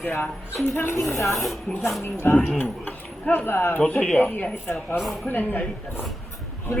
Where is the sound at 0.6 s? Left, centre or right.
Left.